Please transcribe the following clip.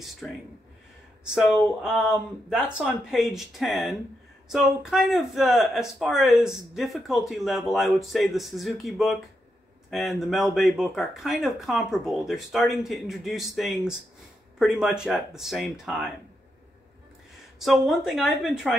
String. So that's on page 10. So kind of as far as difficulty level, I would say the Suzuki book and the Melbye book are kind of comparable. They're starting to introduce things pretty much at the same time. So one thing I've been trying